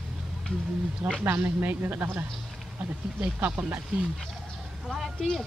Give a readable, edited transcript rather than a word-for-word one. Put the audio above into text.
ស្រុកដាំនេះមែកវាក៏ដោះដែរ ឲ្យតែជីកដីកប់កុំដាក់ជី ឥឡូវជី។